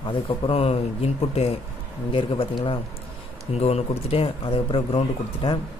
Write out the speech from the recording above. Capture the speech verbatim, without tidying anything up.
அதுக்கப்புறம் இன்புட்டு இங்கே இருக்குது பார்த்தீங்களா, இங்கே ஒன்று கொடுத்துட்டு அதுக்கப்புறம் கிரவுண்டு கொடுத்துட்டேன்.